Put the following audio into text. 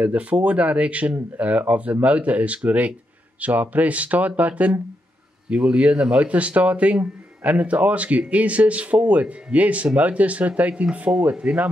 The forward direction of the motor is correct. So I press start button. You will hear the motor starting, and it asks you, is this forward? Yes, the motor is rotating forward. Then I